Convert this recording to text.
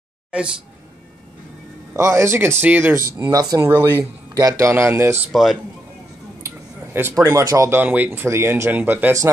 Guys, as you can see, there's nothing really got done on this, but it's pretty much all done waiting for the engine, but that's not